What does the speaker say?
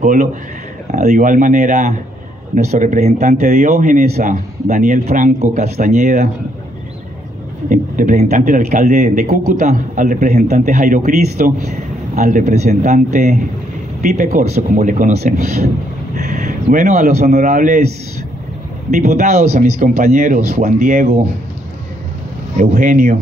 De igual manera, nuestro representante Diógenes, a Daniel Franco Castañeda, representante del alcalde de Cúcuta, al representante Jairo Cristo, al representante Pipe Corzo, como le conocemos. Bueno, a los honorables diputados, a mis compañeros Juan Diego, Eugenio.